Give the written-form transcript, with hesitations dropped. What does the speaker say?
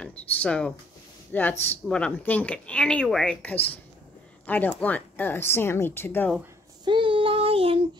So that's what I'm thinking anyway, because I don't want Sammy to go flying.